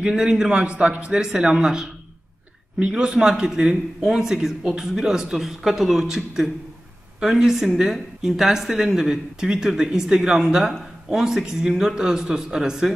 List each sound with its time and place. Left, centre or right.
0.0 s speech: centre